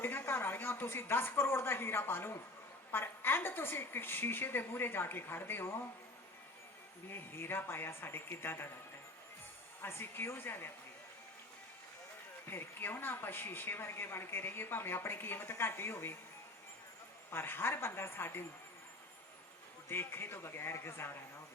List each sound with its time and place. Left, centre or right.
0.0 s speech: left
7.1 s speech: left
9.8 s speech: left
12.5 s speech: left
17.3 s speech: left
19.9 s a man's voice: left